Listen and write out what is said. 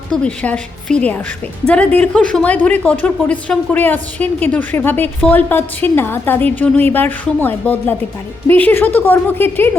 আত্মবিশ্বাস ফিরে আসবে। যারা দীর্ঘ সময় ধরে কঠোর পরিশ্রম করে আসছেন কিন্তু সেভাবে ফল পাচ্ছেন না, তাদের জন্য এবার সময় বদলাতে পারে। বিশেষত কর্মক্ষেত্রে।